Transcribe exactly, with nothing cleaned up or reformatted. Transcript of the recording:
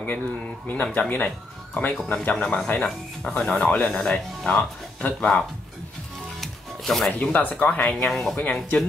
Cái miếng năm trăm dưới này có mấy cục năm trăm nè, bạn thấy nè, nó hơi nổi nổi lên ở đây đó, hít vào. Trong này thì chúng ta sẽ có hai ngăn, một cái ngăn chính.